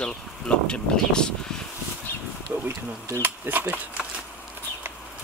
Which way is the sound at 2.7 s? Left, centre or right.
Right.